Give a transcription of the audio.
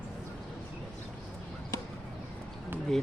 Hindi.